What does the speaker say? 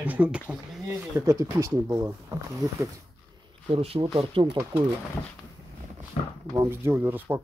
Какая-то песня была. Выход. Короче, вот Артем такой вам сделали распаковку.